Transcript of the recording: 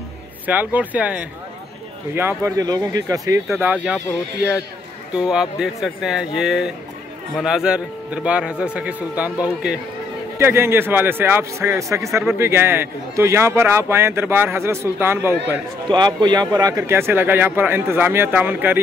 सियालकोट से आए हैं। तो यहाँ पर जो लोगों की कसीर तादाद यहाँ पर होती है, तो आप देख सकते हैं ये मनाज़र दरबार हज़रत सखी सुल्तान बाहू के। क्या कहेंगे इस हवाले से? आप सखी सरवर भी गए हैं, तो यहाँ पर आप आए हैं दरबार हज़रत सुल्तान बाहू पर, तो आपको यहाँ पर आकर कैसे लगा? यहाँ पर इंतज़ामिया तावन कर रही।